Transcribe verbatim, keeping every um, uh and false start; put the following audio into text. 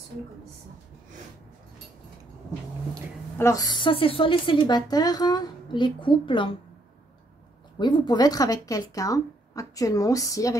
Comme ça. Alors, ça, c'est soit les célibataires, les couples. Oui, vous pouvez être avec quelqu'un actuellement aussi, avec